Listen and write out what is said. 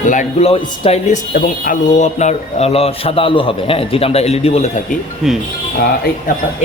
লাইটগুলো স্টাইলিশ এবং আলো আপনার হলো সাদা আলো হবে, হ্যাঁ, যেটা আমরা এলইডি বলে থাকি। এই আপনার।